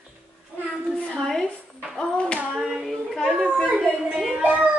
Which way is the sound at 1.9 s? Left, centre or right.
Centre.